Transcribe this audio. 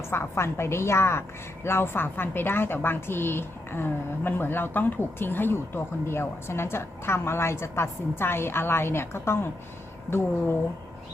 ฝ่าฟันไปได้ยาก เราฝ่าฟันไปได้แต่บางที มันเหมือนเราต้องถูกทิ้งให้อยู่ตัวคนเดียว ฉะนั้นจะทำอะไรจะตัดสินใจอะไรเนี่ยก็ต้อง ดู